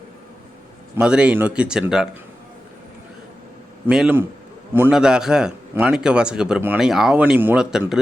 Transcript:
மதுரையை நோக்கி சென்றார். மேலும் முன்னதாக மாணிக்கவாசக பெருமானை ஆவணி மூலத்தன்று